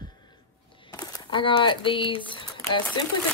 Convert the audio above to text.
I got these Simply the